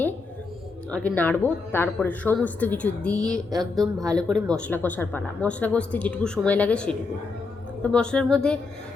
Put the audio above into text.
আগে নাড়বো, তারপরে সমস্ত কিছু দিয়ে একদম ভালো করে মশলা কষার পালা। মশলা কষতে যেটুকু সময় লাগে সেটুকু। তো মশলার মধ্যে।